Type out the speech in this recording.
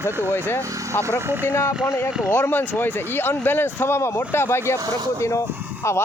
થતું હોય છે. આ પ્રકૃતિના પણ એક હોર્મોન્સ હોય છે, એ અનબેલેન્સ થવામાં મોટા ભાગે પ્રકૃતિનો આ.